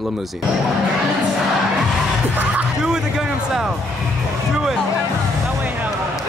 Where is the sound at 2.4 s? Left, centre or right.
Right.